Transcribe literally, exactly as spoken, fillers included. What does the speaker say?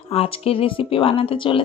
আজকের রেসিপি বানাতে চলে।